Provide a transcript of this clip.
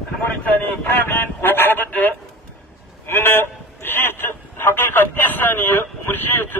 الموريتانيين كاملين وقفوا ضده من جهة الحقيقة الإنسانية ومن جهة.